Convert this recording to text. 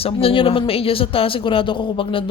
Tingnan nyo naman maigi sa taas, sigurado ko kapag nandun.